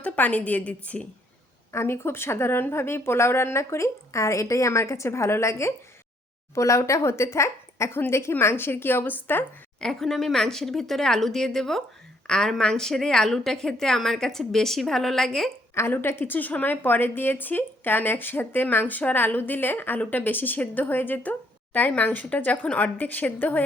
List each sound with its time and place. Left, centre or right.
0.0 s a woman's voice: left
1.7 s speech: left
9.8 s a woman's voice: centre
15.9 s a woman's voice: left